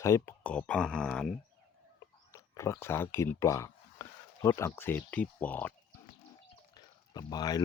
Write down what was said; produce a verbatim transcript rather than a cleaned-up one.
ใช้ประกอบอาหาร รักษากลิ่นปาก ลดอักเสบที่ปอด ระบาย